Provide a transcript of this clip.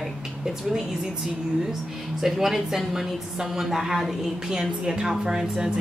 It's really easy to use. So if you wanted to send money to someone that had a PNC account, for instance,